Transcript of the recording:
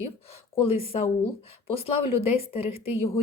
Коли Саул послав людей стерегти його.